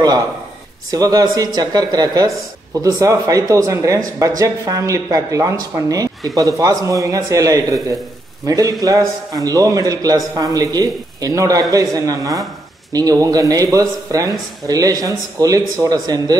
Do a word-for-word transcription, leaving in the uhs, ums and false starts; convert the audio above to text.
Sivakasi சக்கர் crackers புதுசாக five thousand range budget family pack launch பண்ணி இப்போ அது ஃபாஸ்ட் மூவிங்காக சேல் ஆகிட்டு இருக்கு. Middle class and low middle class ஃபேமிலிக்கு என்னோட அட்வைஸ் என்னன்னா, நீங்கள் உங்கள் neighbours, friends, relations, கொலீக்ஸோட சேர்ந்து.